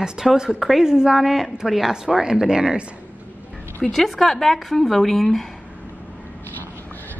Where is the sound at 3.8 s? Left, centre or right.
Centre.